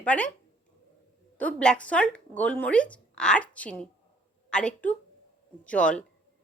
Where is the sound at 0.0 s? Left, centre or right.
Centre.